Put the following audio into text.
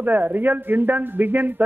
The real intent behind.